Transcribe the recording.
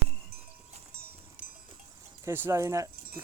Keçilər yenə.